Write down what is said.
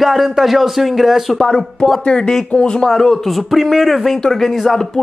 Garanta já o seu ingresso para o Potter Day com os Marotos, o primeiro evento organizado por